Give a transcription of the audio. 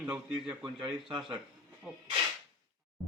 343966. Okay.